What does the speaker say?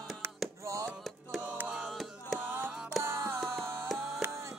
রক্ত আলতা পায়।